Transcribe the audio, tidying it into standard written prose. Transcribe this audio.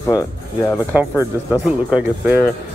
But yeah, the comfort just doesn't look like it's there.